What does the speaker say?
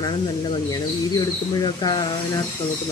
നല്ല ഭംഗിയാണ്. വീഡിയോ എടുക്കുമ്പോഴൊക്കെ അതിനകത്ത് നമുക്ക്.